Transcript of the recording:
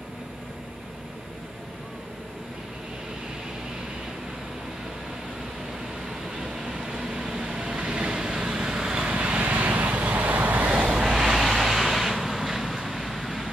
(no speech)